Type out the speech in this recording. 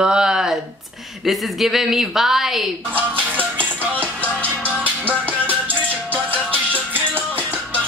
God, this is giving me vibes.